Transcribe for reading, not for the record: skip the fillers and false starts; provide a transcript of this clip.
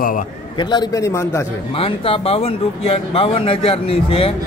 વાહ વાહ. કેટલા રૂપિયાની માનતા છે? માનતા 52 રૂપિયા, 52,000ની છે.